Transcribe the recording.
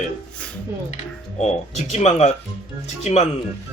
응. 직진만.